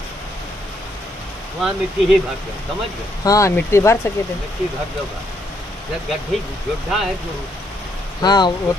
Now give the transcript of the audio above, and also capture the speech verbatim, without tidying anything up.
वहाँ मिट्टी ही भर दो, समझ गए? हाँ, मिट्टी भर सके थे। मिट्टी भर दो बस। जब गड्ढी गड्ढा है तो। हाँ, वो।